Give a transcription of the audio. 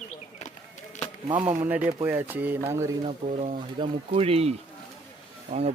மாமா முன்னாடியே போயாச்சு, நாங்கள் வரைக்கும் தான் போகிறோம். இதான் முக்குழி. வாங்க.